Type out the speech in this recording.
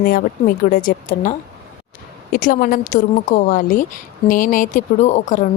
కాబట్టి మీకు కూడా చెప్తున్నా. ఇట్లా మనం తురుముకోవాలి. నేనైతే ఇప్పుడు ఒక 2